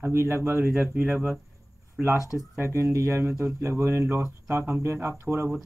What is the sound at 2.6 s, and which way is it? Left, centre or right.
Speech, right.